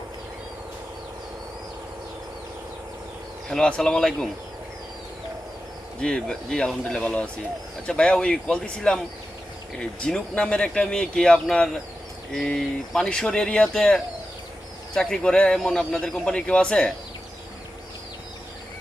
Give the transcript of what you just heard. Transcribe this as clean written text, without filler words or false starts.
Hello, আসসালামু আলাইকুম। জি জি, আলহামদুলিল্লাহ ভালো আছি। আচ্ছা ভাইয়া, ওই কল দিছিলাম, এই ঝিনুক নামের একটা মেয়ে কি আপনার এই পানিশ্বর এরিয়াতে চাকরি করে এমন আপনাদের কোম্পানির কেউ আছে?